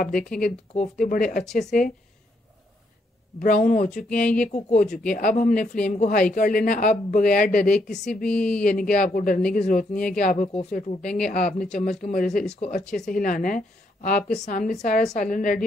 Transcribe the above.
आप देखेंगे कोफ्ते बड़े अच्छे से ब्राउन हो चुके हैं, ये कुक हो चुके हैं। अब हमने फ्लेम को हाई कर लेना। अब बगैर डरे किसी भी, यानी कि आपको डरने की ज़रूरत नहीं है कि आपके कोफ्ते टूटेंगे। आपने चम्मच की मदद से इसको अच्छे से हिलाना है। आपके सामने सारा सालन रेडी।